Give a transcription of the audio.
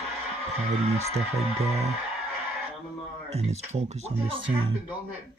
Party and stuff like that. And it's focused on the same.